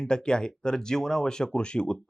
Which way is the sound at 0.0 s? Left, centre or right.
Left.